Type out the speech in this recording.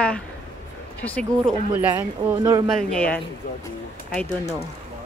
So siguro umulan o normal niya yan. I don't know.